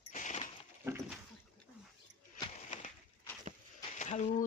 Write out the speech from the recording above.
हळू.